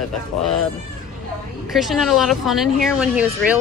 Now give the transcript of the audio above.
The club. Christian had a lot of fun in here when he was real.